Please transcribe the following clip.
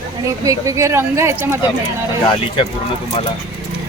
आणि वेगवेगळे रंग ह्याच्यामध्ये मिळणार आहे. गालीच्या पूर्ण तुम्हाला.